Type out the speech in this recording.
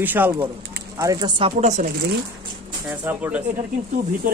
বিশাল বড়। আর এটা সাপোর্ট আছে নাকি দেখি? হ্যাঁ, সাপোর্ট আছে। এটার কিন্তু ভিতরে।